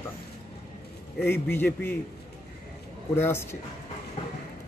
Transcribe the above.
এই বিজেপি করে আসছে।